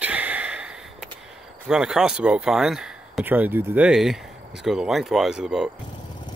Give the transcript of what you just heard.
I've gone across the boat fine. What I try to do today is go the lengthwise of the boat.